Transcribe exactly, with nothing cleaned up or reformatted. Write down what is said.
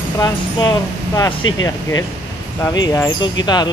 Transportasi ya guys. Tapi ya itu kita harus.